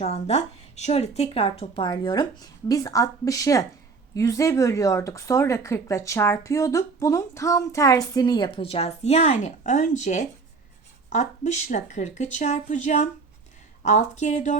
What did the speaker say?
Anda. Şöyle tekrar toparlıyorum. Biz 60'ı 100'e bölüyorduk. Sonra 40 ile çarpıyorduk. Bunun tam tersini yapacağız. Yani önce 60 ile 40'ı çarpacağım. 6 kere 4.